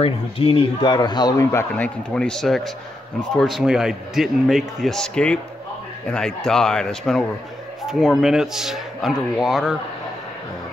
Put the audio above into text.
Houdini, who died on Halloween back in 1926. Unfortunately, I didn't make the escape, and I died. I spent over 4 minutes underwater.